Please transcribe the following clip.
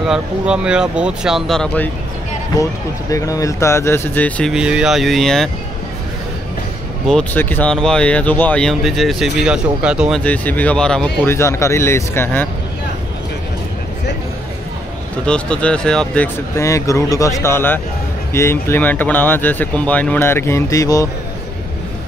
पूरा मेला बहुत शानदार है भाई, बहुत कुछ देखने मिलता है। जैसे जेसीबी भी आई हुई हैं, बहुत से किसान भाई हैं जो भाई हैं उनकी जेसीबी का शौक है तो वह जेसीबी के बारे में पूरी जानकारी ले सकते हैं। तो दोस्तों जैसे आप देख सकते हैं गरुड़ का स्टॉल है, ये इम्प्लीमेंट बना हुआ है, जैसे कंबाइन बना रखी थी वो।